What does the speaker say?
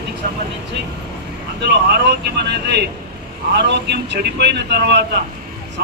సంబంధించి అందులో ఆరోగ్యం అనేది, ఆరోగ్యం చెడిపోయిన తర్వాత.